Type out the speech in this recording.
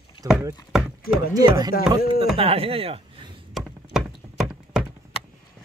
Tus ciaj los nyiaj tas tas thiab yom.